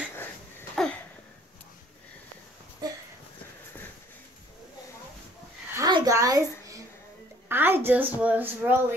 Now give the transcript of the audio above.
Hi guys, I just was rolling.